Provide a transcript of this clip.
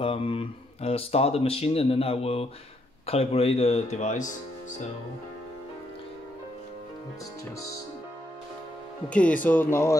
start the machine and then I will calibrate the device. So let's just, okay, so now.